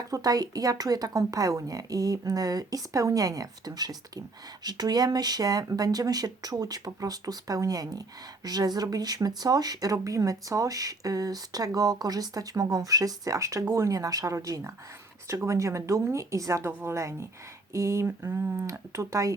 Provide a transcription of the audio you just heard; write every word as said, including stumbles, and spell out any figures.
Tutaj ja czuję taką pełnię i, i spełnienie w tym wszystkim, że czujemy się, będziemy się czuć po prostu spełnieni, że zrobiliśmy coś, robimy coś, z czego korzystać mogą wszyscy, a szczególnie nasza rodzina, z czego będziemy dumni i zadowoleni. I tutaj